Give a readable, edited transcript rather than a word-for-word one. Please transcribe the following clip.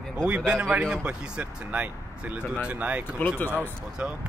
Well, we've been inviting him, but he said tonight. So let's do it tonight. Come to my hotel.